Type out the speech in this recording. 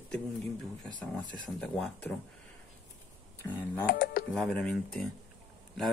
7 punti in più, cioè stiamo a 64. Là veramente.